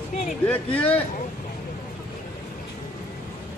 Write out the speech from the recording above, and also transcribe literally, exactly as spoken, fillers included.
देखिए।